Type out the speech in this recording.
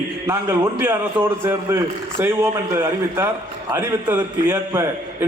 நாங்கள் ஒன்றிய அரசோடு சேர்ந்து செய்வோம் என்று அறிவித்தார். அறிவித்ததற்கு ஏற்ப.